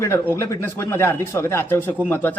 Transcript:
Ogale fitness कोचमध्ये हार्दिक स्वागत आहे. आजचा विषय खूप महत्त्वाचा.